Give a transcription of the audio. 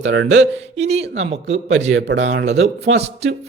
സ്ഥലമുണ്ട്. ഇനി നമുക്ക് പരിചയപ്പെടാനുള്ളത് ഫസ്റ്റ്.